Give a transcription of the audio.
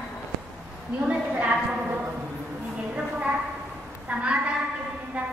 ನ್ಯೂನತೆಗಳಾಗಬಹುದು. ನೀವೆಲ್ಲರೂ ಕೂಡ ಸಮಾಧಾನ.